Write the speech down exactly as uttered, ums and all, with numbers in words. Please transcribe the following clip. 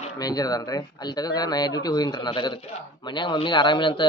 Manager ಅದಾನ ರೀ. ಅಲ್ಲಿ ತೆಗೆದ ನಾ ಡ್ಯೂಟಿ ಹೋಗಿನಿ ರೀ. ನಾ ತೆಗದಕ್ಕೆ ಮನ್ಯಾಗ ಮಮ್ಮಿಗೆ ಆರಾಮಿಲ್ಲ ಅಂತ.